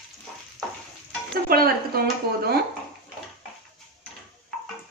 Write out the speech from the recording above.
கொஞ்சம் போல் வறுத்துக்கோங்க போதும்.